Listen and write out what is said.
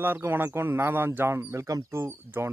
எல்லாருக்கும் வணக்கம். நான் தான் John. Welcome to John.